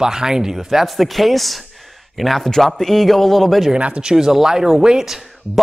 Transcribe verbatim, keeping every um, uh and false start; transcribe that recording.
behind you. If that's the case, you're gonna have to drop the ego a little bit. You're gonna have to choose a lighter weight.